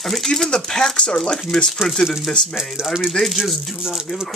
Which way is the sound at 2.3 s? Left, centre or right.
Centre.